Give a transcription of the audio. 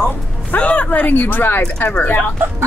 I'm not letting you drive ever. Yeah.